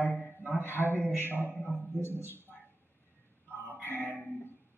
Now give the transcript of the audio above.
Not having a sharp enough business plan. And